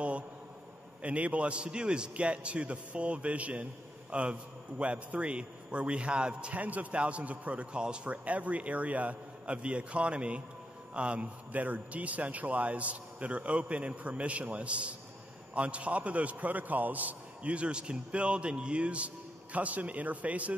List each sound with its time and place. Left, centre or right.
1.0 s a man's voice: right